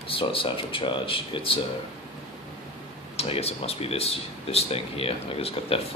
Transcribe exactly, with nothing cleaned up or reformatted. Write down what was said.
It's not a satchel charge. It's a, I guess it must be this, this thing here. I just got that.